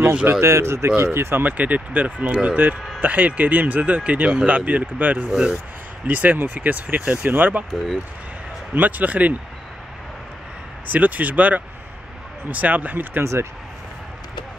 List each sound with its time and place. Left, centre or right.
0.4 s speech: right
1.4 s speech: right
2.5 s speech: right
5.3 s speech: centre
6.0 s speech: right
8.7 s speech: right
10.9 s speech: right
13.2 s speech: right